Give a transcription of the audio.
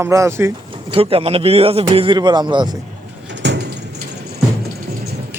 আমরা আছি, থুকা মানে ব্রিজ আছে, ব্রিজের উপর আমরা আছি।